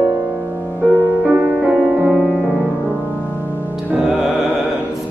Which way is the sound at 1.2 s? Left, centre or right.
Centre.